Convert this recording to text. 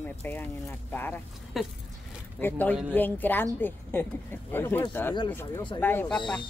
Me pegan en la cara. Que estoy bien grande. Bueno, pues, dígales adiós ahí. Vaya, papá.